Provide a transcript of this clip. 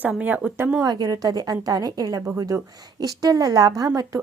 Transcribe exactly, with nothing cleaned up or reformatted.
ಸಮಯ ಉತ್ತಮವಾಗಿರುತ್ತದೆ ಅಂತಾನೆ ಹೇಳಬಹುದು. ಇಷ್ಟೆಲ್ಲ ಲಾಭ ಮತ್ತು.